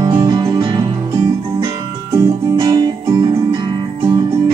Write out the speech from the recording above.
(no speech)